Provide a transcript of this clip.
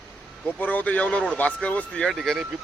कोपरगाव ते येवला रोड, भास्कर वस्ती या ठिकाणी.